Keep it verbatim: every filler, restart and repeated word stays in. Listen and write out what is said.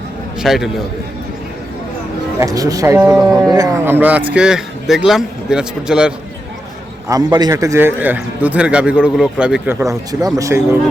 ষাট হলে হবে, একশো ষাট হলে হবে। আমরা আজকে দেখলাম দিনাজপুর জেলার আমবাড়িহাটে যে আহ, দুধের গাভী গরুগুলো ক্রয় বিক্রয় করা হচ্ছিল, আমরা সেই গরুগুলো।